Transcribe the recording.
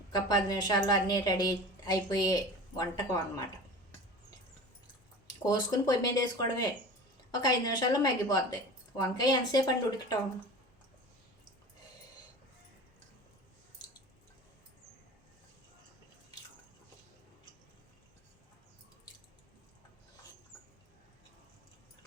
ఒక 10 నిమిషాల్లో అన్నీ రెడీ అయిపోయే వంటకం అన్నమాట. కోసుకుని పొయ్యి మీద వేసుకోవడమే. ఒక 5 నిమిషాల్లో మగ్గిపోద్ది. వంకాయ ఎంతసేపు అండి ఉడకటం.